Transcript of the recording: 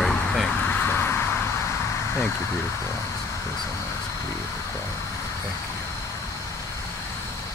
Thank you, friend. Thank you for your thoughts. It's a nice, beautiful, quiet night. Thank you.